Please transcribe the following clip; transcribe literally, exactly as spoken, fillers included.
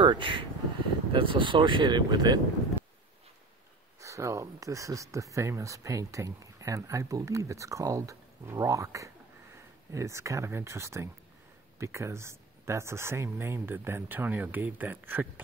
Church that's associated with it. So this is the famous painting, and I believe it's called Rock. It's kind of interesting because that's the same name that D'Antonio gave that trick.